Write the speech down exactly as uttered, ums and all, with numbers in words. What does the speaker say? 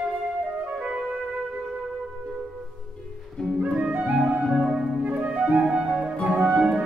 (no speech)